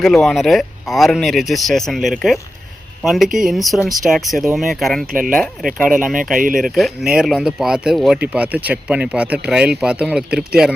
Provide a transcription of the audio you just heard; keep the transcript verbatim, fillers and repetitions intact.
Single owner, Arani ரெஜிஸ்ட்ரேஷனில் இருக்குது. வண்டிக்கு insurance, tax எதுவுமே கரண்ட்டில் இல்லை. ரெக்கார்டு எல்லாமே கையில் இருக்குது. நேரில் வந்து பார்த்து, ஓட்டி பார்த்து, செக் பண்ணி பார்த்து, ட்ரையல் பார்த்து உங்களுக்கு திருப்தியாக இருந்தால்.